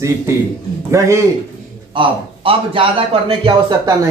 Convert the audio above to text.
नहीं। अब ज्यादा करने की आवश्यकता नहीं।